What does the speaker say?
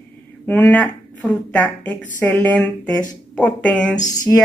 Una fruta excelente, es potencial.